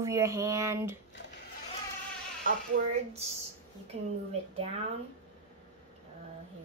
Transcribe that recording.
Move your hand upwards. You can move it down.